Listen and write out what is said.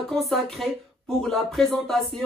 Consacré pour la présentation.